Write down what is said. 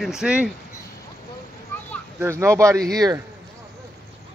You can see there's nobody here.